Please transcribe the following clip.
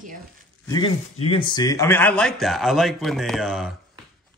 You. You can see. I mean, I like that. I like when they.